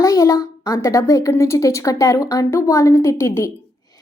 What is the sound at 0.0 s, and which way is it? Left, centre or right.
A woman's voice, left.